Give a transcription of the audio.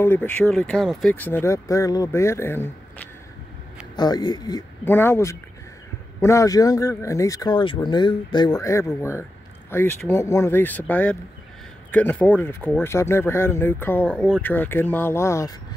Slowly but surely kind of fixing it up there a little bit. And when I was younger and these cars were new, they were everywhere. I used to want one of these so bad. Couldn't afford it, of course. I've never had a new car or truck in my life.